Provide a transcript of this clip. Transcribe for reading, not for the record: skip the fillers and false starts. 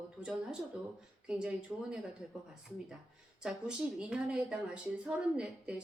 도전하셔도 굉장히 좋은 해가 될 것 같습니다. 자, 92년에 해당하신 34대.